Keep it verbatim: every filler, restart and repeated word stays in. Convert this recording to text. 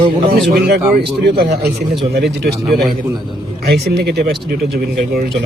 আপুনি জুবিন গাৰ্গৰ ষ্টুডিঅ'ত আহিছিল নে? জোনাৰীত যিটো ষ্টুডিঅ'ত আহিছিল? মই একো নাজানো। আহিছিল নে কেতিয়াবা ষ্টুডিঅ'ত জুবিন গাৰ্গৰ?